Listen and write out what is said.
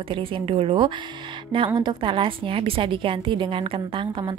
Tirisin dulu. Nah, untuk talasnya bisa diganti dengan kentang teman-teman.